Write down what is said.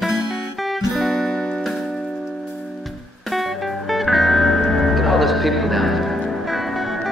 Look at all those people down there.